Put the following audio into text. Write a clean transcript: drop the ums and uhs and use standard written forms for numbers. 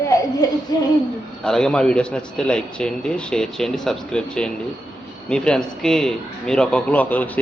చేయండి. అలాగే మా వీడియోస్ నచ్చితే లైక్ చేయండి, షేర్ చేయండి, సబ్స్క్రైబ్ చేయండి. మీ ఫ్రెండ్స్కి మీరు ఒక్కొక్కరు ఒక్కొక్కరు.